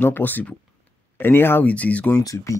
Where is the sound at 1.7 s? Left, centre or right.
Centre.